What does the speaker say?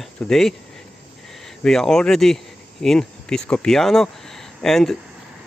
Today we are already in Piskopiano, and